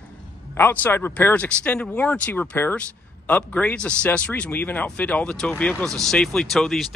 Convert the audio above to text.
Outside repairs, extended warranty repairs, upgrades, accessories, and we even outfit all the tow vehicles to safely tow these.